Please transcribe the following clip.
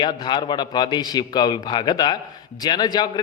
ಧಾರವಾಡ ಪ್ರಾದೇಶಿಕ ವಿಭಾಗದ ಜನಜಾಗೃತಿ.